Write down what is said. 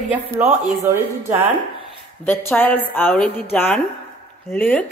The floor is already done. The tiles are already done. Look.